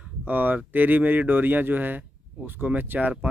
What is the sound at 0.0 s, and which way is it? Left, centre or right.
Speech, right.